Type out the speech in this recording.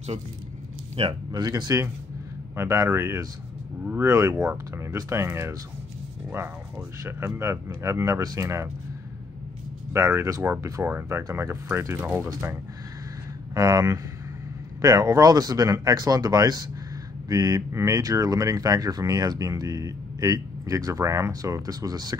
So yeah, as you can see, my battery is really warped. I mean, this thing is, wow, holy shit. I've never seen a battery this warped before. In fact, I'm like afraid to even hold this thing. But yeah, overall, this has been an excellent device. The major limiting factor for me has been the 8 gigs of RAM. So if this was a